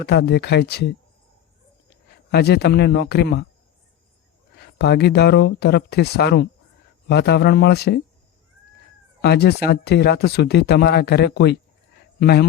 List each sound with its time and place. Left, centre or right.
0.0 s speech: left
2.3 s speech: left
4.5 s speech: left
9.2 s speech: left